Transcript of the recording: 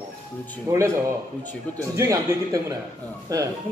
그렇지. 놀래서 그렇지. 그때는 진정이 안 돼 있기 때문에. 예.